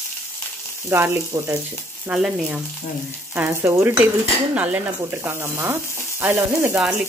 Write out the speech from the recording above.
Garlic போட்டாச்சு. நல்லெண்ணெயா? So 1 table spoon நல்லெண்ணெய் போட்டிருக்காங்க அம்மா. அதில் வந்து இந்த கார்லிக்.